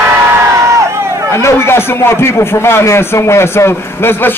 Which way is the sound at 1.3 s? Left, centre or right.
Left.